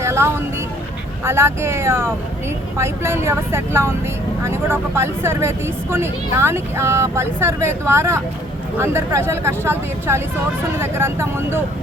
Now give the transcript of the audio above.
ఎలా ఉంది, అలాగే పైప్ లైన్ వ్యవస్థ ఎట్లా ఉంది అని కూడా ఒక పల్స్ సర్వే తీసుకుని దానికి ఆ పల్స్ సర్వే ద్వారా అందరు ప్రజల కష్టాలు తీర్చాలి. సోర్సుల దగ్గర అంతా ముందు.